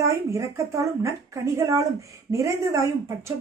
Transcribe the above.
இரக்கத்தாலும் நற்கனிகளாலும் நிறைந்ததாயும் பட்ச.